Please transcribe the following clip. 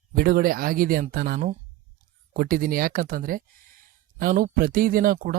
ಬಿಡುಗಡೆ ಆಗಿದೆ ಅಂತ ನಾನು ಕೊಟ್ಟಿದ್ದೀನಿ. ಯಾಕಂತಂದರೆ ನಾನು ಪ್ರತಿದಿನ ಕೂಡ.